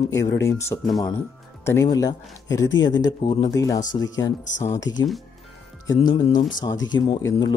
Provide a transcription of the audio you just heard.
ഏവരുടെയും സ്വപ്നമാണ്. തന്നെയുമല്ല, രതി അതിന്റെ പൂർണ്ണതയിൽ ആസ്വദിക്കാൻ സാധിക്കും, എന്നും എന്നും സാധിക്കുമോ എന്നുള്ള.